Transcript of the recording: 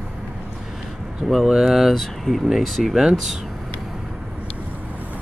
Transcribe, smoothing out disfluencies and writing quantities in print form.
as well as heat and AC vents.